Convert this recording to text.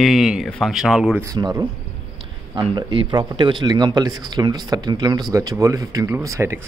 Function hall కూడా ఇస్తున్నారు. And ఈ ప్రాపర్టీ వచ్చి Lingampalli 6 kilometres, 13 kilometres Gachibowli, 15 kilometres Hitex.